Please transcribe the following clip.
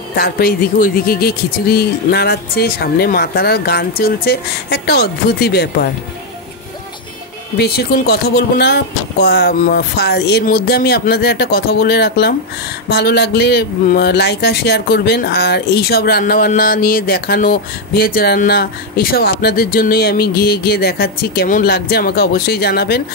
তারপরে এইদিকে ওইদিকে গিয়ে খিচুড়ি নাড়াচ্ছে, সামনে মা তারার গান চলছে, একটা অদ্ভুতই ব্যাপার। বেশিক্ষণ কথা বলবো না, এর মধ্যে আমি আপনাদের একটা কথা বলে রাখলাম, ভালো লাগলে লাইক আর শেয়ার করবেন। আর এই সব রান্নাবান্না নিয়ে দেখানো, ভেজ রান্না, এইসব আপনাদের জন্যই আমি গিয়ে গিয়ে দেখাচ্ছি। কেমন লাগছে আমাকে অবশ্যই জানাবেন।